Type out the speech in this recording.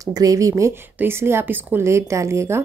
Gravy में, तो इसलिए आप इसको लेट डालिएगा।